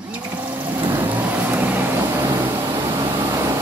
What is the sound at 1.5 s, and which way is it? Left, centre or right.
Vehicle, centre.